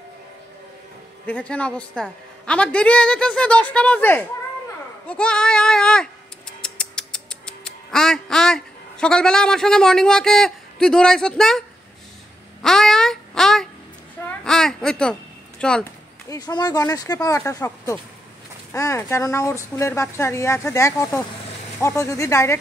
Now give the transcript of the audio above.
দেখেছেন অবস্থা, আমার দেরি হয়ে যেতেছে, 10টা বাজে। কোকো আয় আয় আয় আয় আয়, সকালবেলা আমার সঙ্গে মর্নিং ওয়াকে তুই দৌড়াইছত না? আয় আয় আয় আয়, ওই তো চল। এই সময় গণেশকে পাওয়াটা শক্ত, হ্যাঁ, কেননা ওর স্কুলের বাচ্চার ইয়ে আছে। দেখ অটো যদি ডাইরেক্ট।